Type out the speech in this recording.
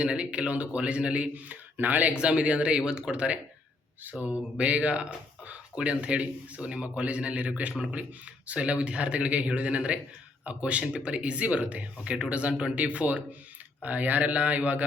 ಕೆಲವೊಂದು ಕಾಲೇಜಿನಲ್ಲಿ ನಾಳೆ ಎಕ್ಸಾಮ್ ಇದೆ ಅಂದರೆ ಇವತ್ತು ಕೊಡ್ತಾರೆ. ಸೊ ಬೇಗ ಕೊಡಿ ಅಂತ ಹೇಳಿ ಸೊ ನಿಮ್ಮ ಕಾಲೇಜಿನಲ್ಲಿ ರಿಕ್ವೆಸ್ಟ್ ಮಾಡ್ಕೊಳ್ಳಿ. ಸೊ ಎಲ್ಲ ವಿದ್ಯಾರ್ಥಿಗಳಿಗೆ ಹೇಳೋದೇನೆಂದರೆ, ಆ question paper easy ಬರುತ್ತೆ. ಓಕೆ, 2024 ಯಾರೆಲ್ಲ ಇವಾಗ.